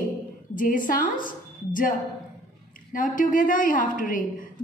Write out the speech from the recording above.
J sounds J. Now together you have to read.